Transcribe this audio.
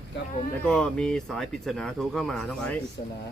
ครับผม แล้วก็มีสายปริศนาโทรเข้ามาน้องไอซ์ ปริศนา